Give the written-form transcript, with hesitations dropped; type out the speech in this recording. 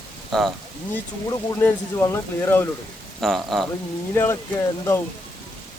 ഇനി ഈ ചൂട് കൂടുന്നതനുസരിച്ച് വെള്ളം ക്ലിയർ ആവലോടും. അപ്പൊ ഈ മീനുകളൊക്കെ എന്താവും?